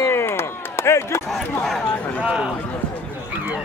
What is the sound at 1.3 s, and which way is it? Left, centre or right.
Speech, centre.